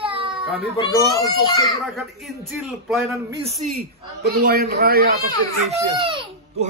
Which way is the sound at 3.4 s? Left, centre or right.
Right.